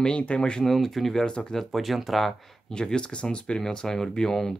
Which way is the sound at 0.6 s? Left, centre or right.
Centre.